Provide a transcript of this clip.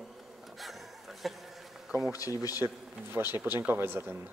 Komu chcielibyście właśnie podziękować za ten